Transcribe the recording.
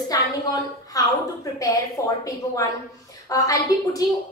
Standing on how to prepare for paper 1. I'll be putting